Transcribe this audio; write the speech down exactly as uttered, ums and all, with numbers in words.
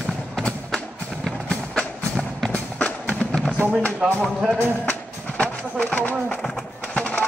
So, meine Damen und Herren, herzlich willkommen zum